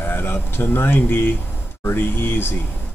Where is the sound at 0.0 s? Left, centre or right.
Left.